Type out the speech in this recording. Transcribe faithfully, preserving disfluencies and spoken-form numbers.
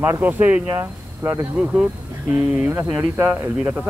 Marco Seña, Clarence Goodhue y una señorita Elvira Tazara.